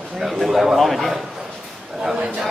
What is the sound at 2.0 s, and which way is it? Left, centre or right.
Speech, centre.